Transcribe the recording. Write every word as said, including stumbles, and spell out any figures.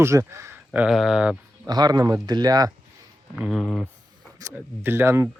Дуже е, гарними для, м, для.